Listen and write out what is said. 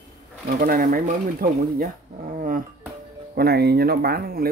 Con này là máy mới nguyên thùng quý chị nhá. Con này nó bán.